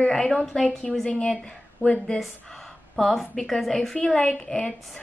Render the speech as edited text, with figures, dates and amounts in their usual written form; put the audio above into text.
I don't like using it with this puff because I feel like it's